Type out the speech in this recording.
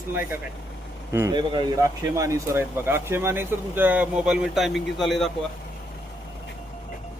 नाही का काय? हे बघा, इकडं अक्षय माने सर आहेत बघा. अक्षय माने सर, तुमच्या मोबाईलमध्ये टायमिंग किती चालू आहे दाखवा.